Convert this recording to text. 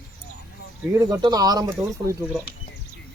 வீடு கட்டணும் ஆரம்பத்தோடு சொல்லிட்டு இருக்கிறோம்.